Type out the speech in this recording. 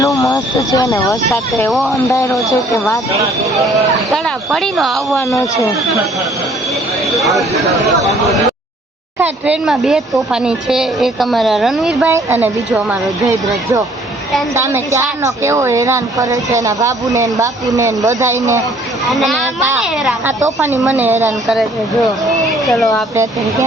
એટલું મસ્ત છે ને વરસાદ તો એવો અંધારો છે કે વાત તળા પડીનો આવવાનો છે. આખા ટ્રેનમાં બે તોફાની છે, એક અમારા રણવીરભાઈ અને બીજો અમારો જયદ્રથ. જો સામે ક્યારનો કેવો હેરાન કરે છે એના બાબુને ને બાપુને ને બધાયને. અને આ તોફાની મને હેરાન કરે છે. જો ચલો આપણે અત્યારે ક્યાં.